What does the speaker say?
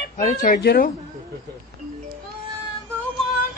Ano charger oh?